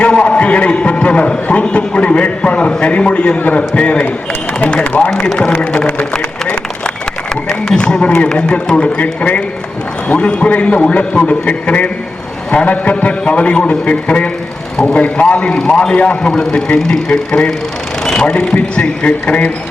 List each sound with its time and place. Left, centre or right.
0.0 s a man's voice: left
7.6 s a man's voice: centre